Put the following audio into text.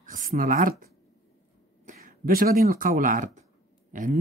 خصنا العرض. باش غادي نلقاو العرض؟ عندنا.